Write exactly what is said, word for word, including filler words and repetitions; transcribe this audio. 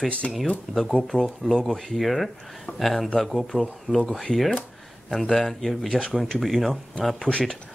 Facing you, the GoPro logo here and the GoPro logo here, and then you're just going to be, you know, uh, push it.